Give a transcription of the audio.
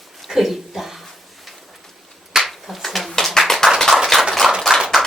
그립다. 감사합니다.